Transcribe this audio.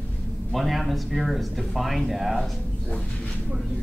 1 atmosphere is defined as?